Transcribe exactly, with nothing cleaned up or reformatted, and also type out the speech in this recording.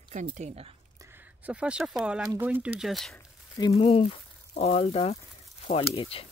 container. So first of all, I'm going to just remove all the foliage.